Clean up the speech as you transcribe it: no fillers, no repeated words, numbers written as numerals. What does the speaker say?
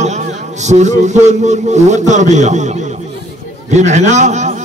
سلوك وتربية، بمعنى.